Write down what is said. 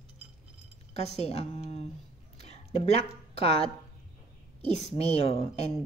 Kasi the black cat is male and